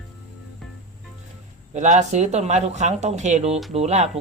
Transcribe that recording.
เวลาซื้อต้นไม้ทุกครั้งต้องเทดูรากทุก